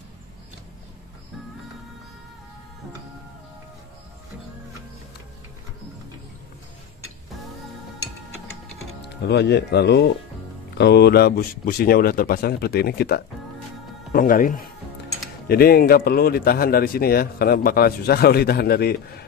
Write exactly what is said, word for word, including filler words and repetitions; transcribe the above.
Lalu aja, lalu kalau udah bus, businya udah terpasang seperti ini, kita longgarin. Jadi nggak perlu ditahan dari sini ya, karena bakalan susah kalau ditahan dari